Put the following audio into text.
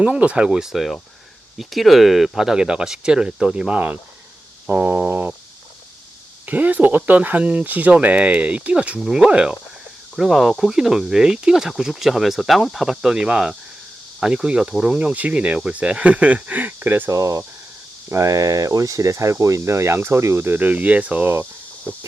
도롱뇽도 살고 있어요. 이끼를 바닥에다가 식재를 했더니만 계속 어떤 한 지점에 이끼가 죽는 거예요. 그래가 거기는 왜 이끼가 자꾸 죽지 하면서 땅을 파봤더니만, 아니 거기가 도롱뇽 집이네요, 글쎄. 그래서 온실에 살고 있는 양서류들을 위해서 이렇게.